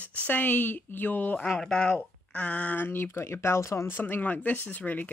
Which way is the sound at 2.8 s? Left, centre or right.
Left.